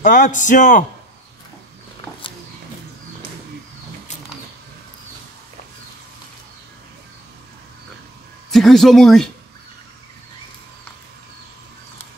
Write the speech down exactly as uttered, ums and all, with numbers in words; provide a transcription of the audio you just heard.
Action! Ti Krizo mouri.